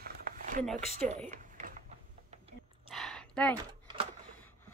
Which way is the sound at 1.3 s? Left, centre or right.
Right.